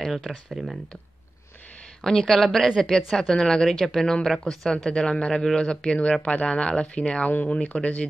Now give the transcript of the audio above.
Il trasferimento. Ogni calabrese piazzato nella grigia penombra costante della meravigliosa pianura padana alla fine ha un unico desiderio.